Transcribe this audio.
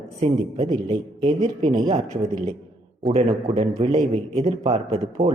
சிந்திப்பதில்லை, எதிர்வினை ஆற்றுவதில்லை. உடனுக்குடன் விளைவை எதிர்பார்ப்பது போல.